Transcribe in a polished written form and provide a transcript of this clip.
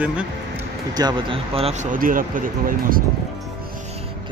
में तो क्या बताएं। पर आप सऊदी अरब का देखो भाई मौसम।